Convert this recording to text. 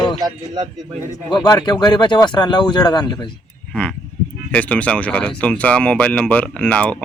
बारक्या गरिबाच्या वस्त्रांना उजेडात आणलं पाहिजे. हेच तुम्ही सांगू शकता. तुमचा मोबाईल नंबर, नाव.